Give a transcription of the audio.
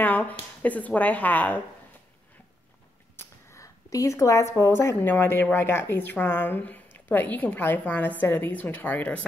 Now, this is what I have. These glass bowls, I have no idea where I got these from, but you can probably find a set of these from Target or something.